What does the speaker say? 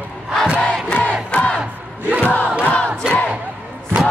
Avec les femmes du monde entier.